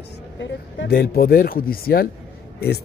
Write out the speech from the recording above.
Del Poder Judicial.